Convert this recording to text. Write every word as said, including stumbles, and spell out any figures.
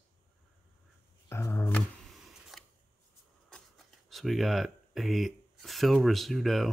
Um, so we got a Phil Rizzuto.